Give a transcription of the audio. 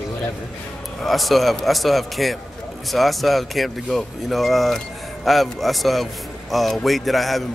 Whatever. I still have camp, so I still have camp to go. You know, I still have weight that I haven't.